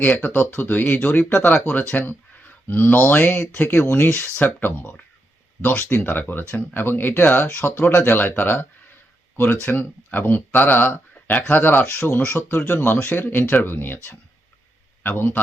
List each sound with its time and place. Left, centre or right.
0.0 s speech: left